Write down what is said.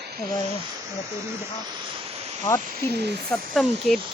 பாருங்க, அங்கே தெரியுதா? ஆற்றின் சத்தம்.